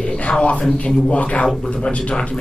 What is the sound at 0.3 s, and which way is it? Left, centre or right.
A woman's voice, left.